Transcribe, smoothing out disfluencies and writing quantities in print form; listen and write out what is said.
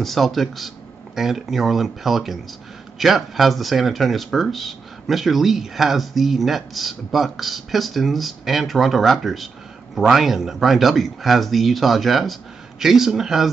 Celtics, and New Orleans Pelicans. Jeff has the San Antonio Spurs. Mr. Lee has the Nets, Bucks, Pistons, and Toronto Raptors. Brian W. has the Utah Jazz. Jason has